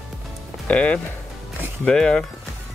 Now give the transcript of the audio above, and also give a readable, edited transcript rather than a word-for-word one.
And they are.